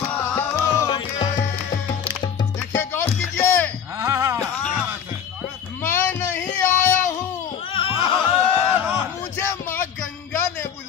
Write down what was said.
देखिए, गौर कीजिए, मैं नहीं आया हूँ, मुझे माँ गंगा ने बुलाया।